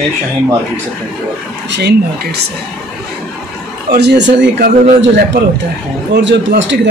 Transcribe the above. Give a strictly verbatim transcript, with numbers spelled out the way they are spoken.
Shaheen market से print करवाता हूँ। शाहीन मार्केट से। और ये सर, ये कागज़ वाला जो रैपर होता है और जो प्लास्टिक।